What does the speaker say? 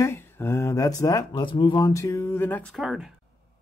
Okay, that's that. Let's move on to the next card.